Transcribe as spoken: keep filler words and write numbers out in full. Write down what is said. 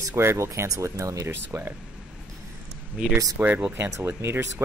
Squared will cancel with millimeters squared. Meters squared will cancel with meters squared.